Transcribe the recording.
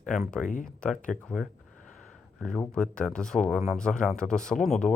MPI, так як ви любите. Дозволили нам заглянути до салону.